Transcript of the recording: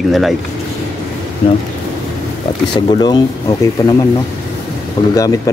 Na life, no? Pati sa gulong, okay pa naman, no? Paggagamit pa.